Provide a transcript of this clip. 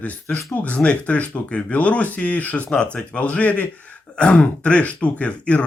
Штук, з них 3 штуки в Білорусі, 16 в Алжирі, 3 штуки в Ірані.